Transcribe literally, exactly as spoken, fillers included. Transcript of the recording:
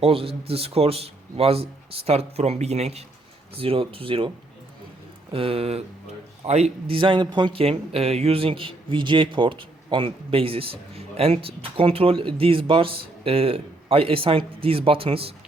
All the scores was start from beginning zero to zero. Uh, I designed a point game uh, using V G A port on basis, and to control these bars, uh, I assigned these buttons.